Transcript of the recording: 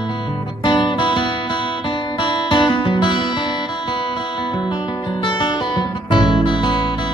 (no speech)